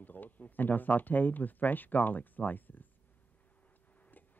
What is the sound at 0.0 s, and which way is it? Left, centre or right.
Speech, left.